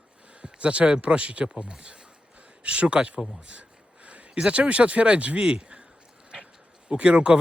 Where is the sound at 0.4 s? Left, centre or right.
Right.